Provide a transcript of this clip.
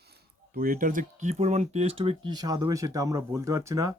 তো এটার যে কী পরিমাণ টেস্ট হবে, কী স্বাদ হবে সেটা আমরা বলতে পারছি না।